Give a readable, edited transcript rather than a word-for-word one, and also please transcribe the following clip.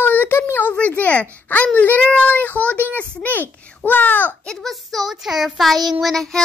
Look at me over there. I'm literally holding a snake. Wow, it was so terrifying when I held